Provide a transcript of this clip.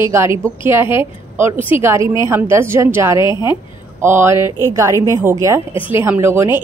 गाड़ी बुक किया है और उसी गाड़ी में हम 10 जन जा रहे हैं और एक गाड़ी में हो गया, इसलिए हम लोगों ने।